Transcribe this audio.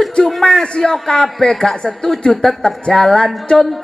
Masih kabeh gak setuju tetap jalan. Contoh.